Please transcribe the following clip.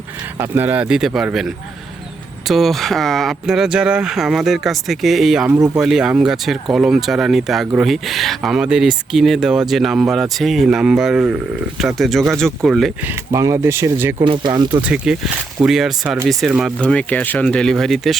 আপনারা দিতে পারবেন। তো আপনারা যারা আমাদের কাছ থেকে এই আমরুপালি আম গাছের কলম চারা নিতে আগ্রহী, আমাদের স্ক্রিনে দেওয়া যে নাম্বার আছে এই নাম্বারটাতে যোগাযোগ করলে বাংলাদেশের যে কোনো প্রান্ত থেকে কুরিয়ার সার্ভিসের মাধ্যমে ক্যাশ অন ডেলিভারিতে।